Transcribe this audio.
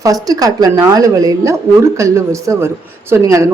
First காட்டில் 4 வளையலில் ஒரு கல் வரிசை வரும். ஸோ நீங்கள் அதை